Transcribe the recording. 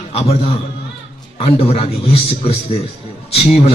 அவர்தான் ஆண்டவராக இயேசு கிறிஸ்து, ஜீவன.